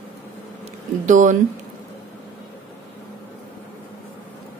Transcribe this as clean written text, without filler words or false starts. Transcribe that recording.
2.